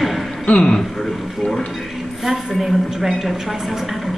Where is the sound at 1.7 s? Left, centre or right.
Centre.